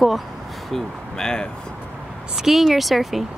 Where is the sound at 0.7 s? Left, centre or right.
Centre.